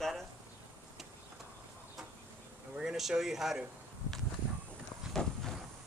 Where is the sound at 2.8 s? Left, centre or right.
Centre.